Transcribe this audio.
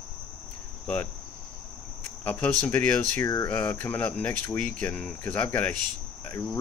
But I'll post some videos here coming up next week, and because I've got a